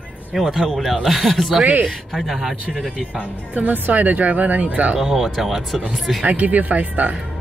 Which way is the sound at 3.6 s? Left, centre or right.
Right.